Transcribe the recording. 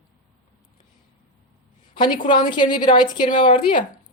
Hani Kur'an-ı Kerim'de bir ayet-i kerime vardı ya.